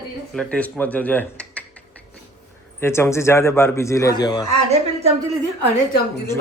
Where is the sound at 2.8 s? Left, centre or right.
Centre.